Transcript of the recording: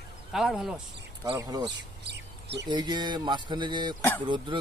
Colour ভালো আসছে। Colour ভালো আছে। তো এই যে মাঝখানে যে খুব রৌদ্র।